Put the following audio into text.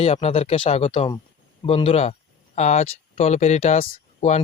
আপনাদেরকে স্বাগতম। বন্ধুরা, আজ টলপেরিটাস 1।